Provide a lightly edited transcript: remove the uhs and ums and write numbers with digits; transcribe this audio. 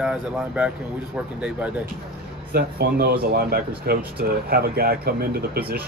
Guys at linebacker, and we're just working day by day. Is that fun, though, as a linebackers coach, to have a guy come into the position?